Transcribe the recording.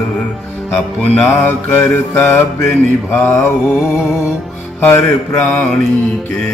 अपना कर्तव्य निभाओ हर प्राणी के।